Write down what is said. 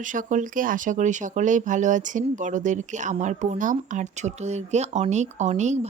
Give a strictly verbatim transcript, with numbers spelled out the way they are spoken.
সকলকে আশা করি সকলেই ভালো আছেন। বড়দেরকে আমার প্রণাম আর ছোটদেরকে অনেক অনেক।